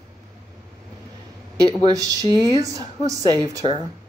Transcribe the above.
It was Sheese who saved her.